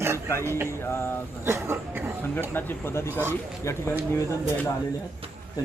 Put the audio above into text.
काही संघटनाचे पदाधिकारी या ठिकाणी निवेदन द्यायला आलेले आहेत.